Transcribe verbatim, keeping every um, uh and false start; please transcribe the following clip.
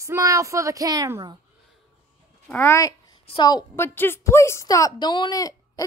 Smile for the camera. Alright? So, but just please stop doing it.